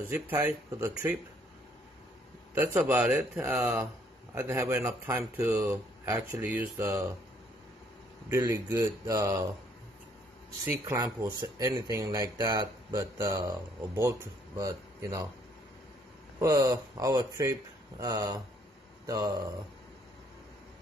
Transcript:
Zip tie for the trip. That's about it. I didn't have enough time to actually use the really good C-clamp or anything like that, but or bolt. But you know, for our trip, the